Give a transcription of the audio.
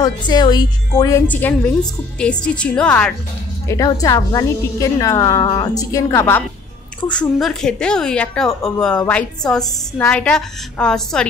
হচ্ছে ওই Korean chicken wings, খুব টেস্টি ছিল। আর এটা হচ্ছে আফগানি চিকেন কাবাব, খুব সুন্দর খেতে। ওই একটা হোয়াইট সস না, এটা সরি।